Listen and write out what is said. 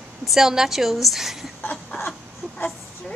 And sell nachos. That's true.